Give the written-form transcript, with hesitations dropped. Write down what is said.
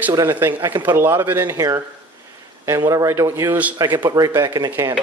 It with anything. I can put a lot of it in here, and whatever I don't use, I can put right back in the can.